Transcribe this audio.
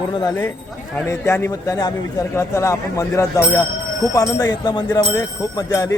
पूर्ण झाले आणि त्यानिमित्ताने आम्ही विचार केला, चला आपण मंदिरात जाऊया. खूप आनंद घेतला मंदिरामध्ये, खूप मजा आली.